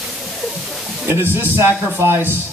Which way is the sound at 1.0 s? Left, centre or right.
Right.